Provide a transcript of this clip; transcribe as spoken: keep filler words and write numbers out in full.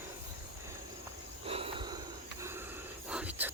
와, 미쳤다.